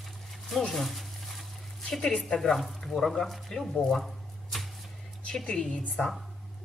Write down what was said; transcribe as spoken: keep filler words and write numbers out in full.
Нужно четыреста грамм творога, любого, четыре яйца.